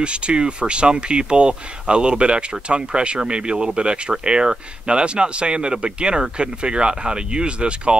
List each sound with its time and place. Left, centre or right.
0.0 s speech: right